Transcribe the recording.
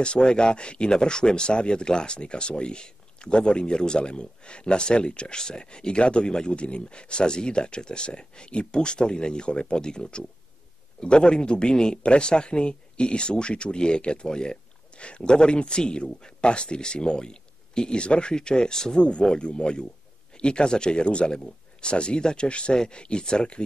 Svojega i navršujem savjet glasnika svojih. Govorim Jeruzalemu, naselit ćeš se i gradovima Judinim, sazidat ćete se i pustoline njihove podignuću. Govorim dubini, presahni i isušit ću rijeke tvoje. Govorim Ciru, pastir si moj, i izvršit će svu volju moju. I kazat će Jeruzalemu, sazidat ćeš se i crkvi.